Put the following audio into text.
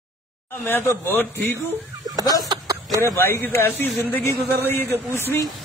मैं तो बहुत ठीक हूँ, बस तेरे भाई की तो ऐसी जिंदगी गुजर रही है कि पूछ नहीं।